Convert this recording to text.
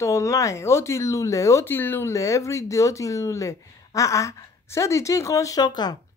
online, ó ti lulẹ̀, ó ti lulẹ̀, everyday ó ti lulẹ̀. Ah ah, say the thing come shock am.